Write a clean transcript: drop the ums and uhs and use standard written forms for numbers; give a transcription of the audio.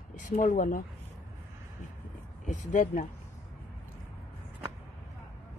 Small one, no? It's dead now.